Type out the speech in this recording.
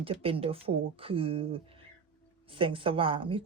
จะเป็น The Fool คือ แสงสว่างมี